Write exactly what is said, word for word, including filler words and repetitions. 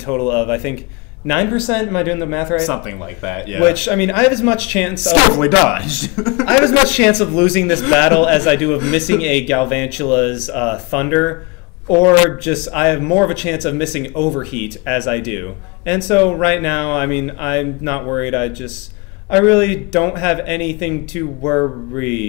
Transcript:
Total of, I think, nine percent. Am I doing the math right? Something like that, yeah. Which, I mean, I have as much chance of... Skillfully dodged. I have as much chance of losing this battle as I do of missing a Galvantula's uh, Thunder, or just I have more of a chance of missing Overheat as I do. And so right now, I mean, I'm not worried. I just, I really don't have anything to worry.